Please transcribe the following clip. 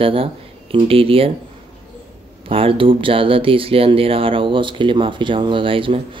था इंटीरियर। बाहर धूप ज़्यादा थी इसलिए अंधेरा आ रहा होगा, उसके लिए माफ़ी चाहूँगा गाइस मैं।